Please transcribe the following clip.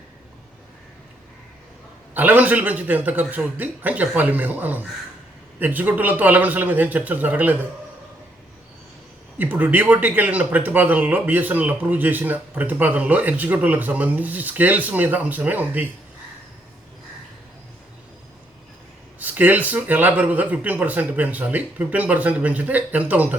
అలవెన్సులు పెంచితే ఎంత ఖర్చు అవుద్ది అని చెప్పాలి మేము అని అన్నారు. ఎగ్జిక్యూటివ్లతో అలవెన్సుల మీద ఏం చర్చలు జరగలేదు. ఇప్పుడు డిఓటీకి వెళ్ళిన ప్రతిపాదనలో, బిఎస్ఎన్ఎల్ అప్రూవ్ చేసిన ప్రతిపాదనలో ఎగ్జిక్యూటివ్లకు సంబంధించి స్కేల్స్ మీద అంశమే ఉంది. స్కేల్స్ ఎలా పెరుగుతుందో 15% పెంచాలి, 15% పెంచితే ఎంత ఉంటుంది?